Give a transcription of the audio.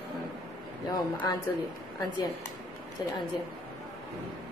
然后我们按这里按键，这里按键。